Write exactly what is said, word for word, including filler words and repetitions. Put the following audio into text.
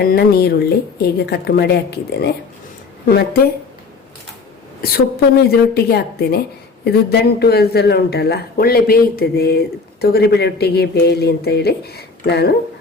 ಸಣ್ಣ ನೀರುಳ್ಳಿ ಹೀಗೆ ಕಟ್ಟು ಮಾಡಿ ಹಾಕಿದ್ದೇನೆ. ಮತ್ತು ಸೊಪ್ಪನ್ನು ಇದರೊಟ್ಟಿಗೆ ಹಾಕ್ತೇನೆ. ಇದು ದಂಟು ಅದೆಲ್ಲ ಉಂಟಲ್ಲ, ಒಳ್ಳೆ ಬೇಯ್ತದೆ. ತೊಗರಿಬೇಳೆ ಒಟ್ಟಿಗೆ ಬೇಯಲಿ ಅಂತ ಹೇಳಿ ನಾನು.